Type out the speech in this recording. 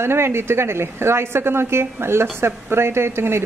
അതിന് വേണ്ടിയിട്ട് കണ്ടില്ലേ റൈസൊക്കെ നോക്കിയേ, നല്ല സെപ്പറേറ്റ് ആയിട്ട് ഇങ്ങനെ.